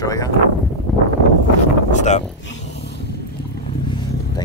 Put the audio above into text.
Show you. Stop.